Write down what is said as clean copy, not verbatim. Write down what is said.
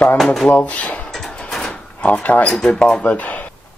Find my gloves. Or can't you be bothered?